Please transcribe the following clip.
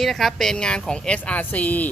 นี่นะครับเป็นงานของ SRC